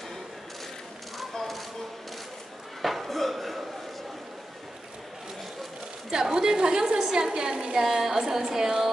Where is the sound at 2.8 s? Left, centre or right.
Centre.